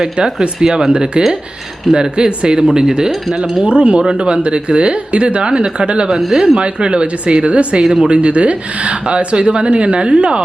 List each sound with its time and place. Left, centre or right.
0.0 s speech: centre
0.9 s speech: right
3.6 s speech: right
6.1 s speech: centre
6.6 s speech: right